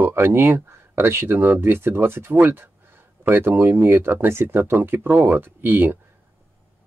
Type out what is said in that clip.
Они рассчитаны на 220 вольт, поэтому имеют относительно тонкий провод и